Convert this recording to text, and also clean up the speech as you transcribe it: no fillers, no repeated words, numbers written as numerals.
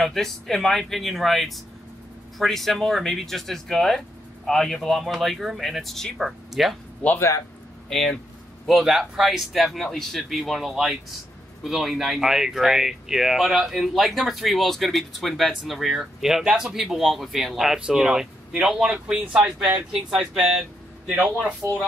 This, in my opinion, rides pretty similar, or maybe just as good. You have a lot more legroom, and it's cheaper. Yeah, love that. And, well, that price definitely should be one of the likes with only 99K. I agree, yeah. But in like number three, well, it's going to be the twin beds in the rear. Yep. That's what people want with van life. Absolutely. You know, they don't want a queen-size bed, king-size bed. They don't want to fold up.